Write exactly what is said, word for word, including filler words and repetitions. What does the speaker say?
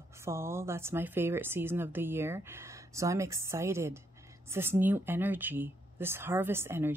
Fall, that's my favorite season of the year. So I'm excited. It's this new energy, this harvest energy.